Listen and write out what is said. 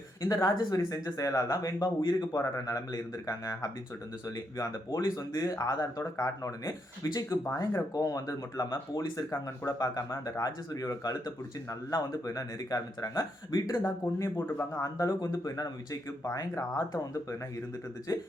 இந்த ராஜேஸ்வரி செஞ்ச செயலால் தான் வெண்பா உயிருக்கு போராடுற நிலைமையில இருந்திருக்காங்க அப்படின்னு சொல்லிட்டு வந்து சொல்லி அந்த போலீஸ் வந்து ஆதாரத்தோட காட்டின உடனே விஜய்க்கு பயங்கர கோவம் வந்தது மட்டும் இல்லாம போலீஸ் இருக்காங்கன்னு கூட பார்க்காம அந்த ராஜேஸ்வரியோட கழுத்தை பிடிச்சி நல்லா வந்து போயினா நெருக்க ஆரம்பிச்சாங்க. விட்டுருந்தா கொன்னே போட்டிருப்பாங்க. அந்த அளவுக்கு வந்து போயினா நம்ம விஜய்க்கு பயங்கர ஆத்திரம் வந்து போயினா இருந்துட்டு இருந்துச்சு.